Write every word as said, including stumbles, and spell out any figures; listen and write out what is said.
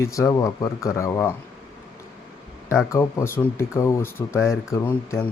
चा वापर करावा. टाकाऊपासून टिकाऊ वस्तू तयार करून.